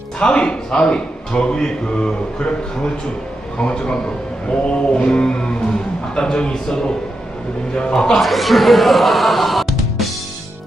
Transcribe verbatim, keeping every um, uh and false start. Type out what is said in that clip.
사 위. 사 위. 저기 그 그래 강을준 강을준 감독. 오. 음. 악감정이 있어도 그래도 굉장히.